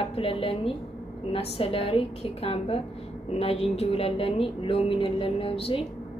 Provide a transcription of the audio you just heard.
Apple ኣለኒ እና celery፣ cucumber እና ጅንጅብል ኣለኒ፣ ሎሚን ኣለኒ ኣብዚ።